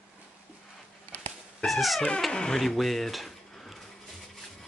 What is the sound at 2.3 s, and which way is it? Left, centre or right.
Speech, centre.